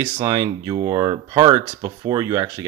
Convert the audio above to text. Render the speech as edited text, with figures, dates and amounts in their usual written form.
Baseline your parts before you actually